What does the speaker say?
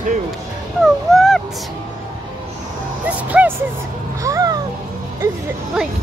Oh, what? This place is, oh, is like.